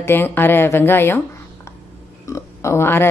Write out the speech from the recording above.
அரை வெங்காயம், அரை.